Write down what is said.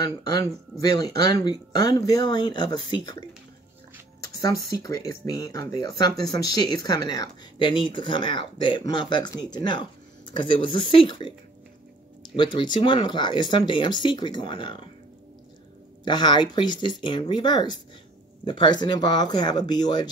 Unveiling of a secret. Some secret is being unveiled. Some shit is coming out that needs to come out that motherfuckers need to know. Because it was a secret. With 3, 2, 1 on the clock. There's some damn secret going on. The High Priestess in reverse. The person involved could have a B or a